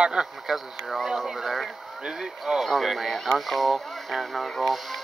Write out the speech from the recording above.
My cousins are all over there. Is he? Oh, okay. My aunt and uncle, aunt and uncle.